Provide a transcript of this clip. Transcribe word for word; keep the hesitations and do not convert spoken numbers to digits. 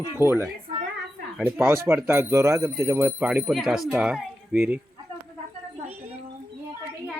खोल आहे आणि पाऊस पडता जोरात, त्याच्यामुळे पाणी पण जास्त हा विहिरी.